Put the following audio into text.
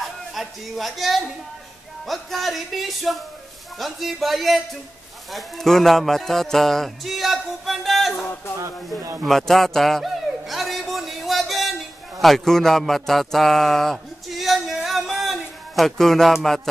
Ati wageni wakaribishwa Zanzibar yetu, hakuna matata, nchi ya kupendeza, matata. Karibuni wageni, hakuna matata, nchi yenye amani, hakuna matata.